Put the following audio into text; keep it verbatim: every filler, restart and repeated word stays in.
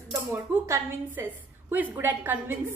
The more? Who convinces? Who is good at convincing?